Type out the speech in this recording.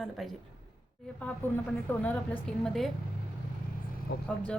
झालं पाहिजे. हे पहा, पूर्णपणे टोनर आपल्या स्किनमध्ये ऑब्झर्व.